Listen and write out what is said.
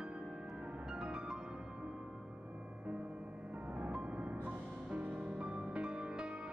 (no speech)